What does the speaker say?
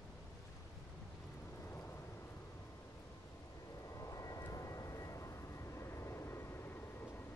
(no speech)